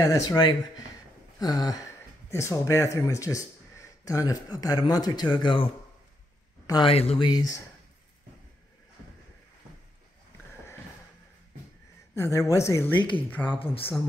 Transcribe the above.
Yeah, that's right. This whole bathroom was just done about a month or two ago by Louise. Now there was a leaking problem somewhere.